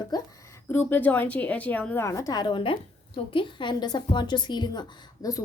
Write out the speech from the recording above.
ഗ്രൂപ്പിൽ ജോയിൻ ചെയ്യാവുന്നതാണ് ടാരോന്റെ. Okay, and sub conscious healing അത്.